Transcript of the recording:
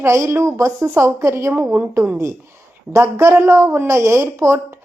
రైలు, bus సౌకర్యము ఉంటుంది. దగ్గరలో ఉన్న ఎయిర్పోర్ట్.